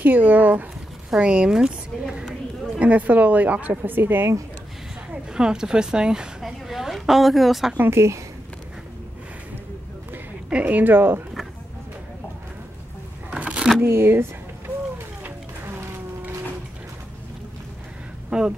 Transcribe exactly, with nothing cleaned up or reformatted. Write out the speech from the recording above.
Cute little frames. And this little like octopusy thing. Octopus thing. Oh, look at the little sock monkey. An angel. And these little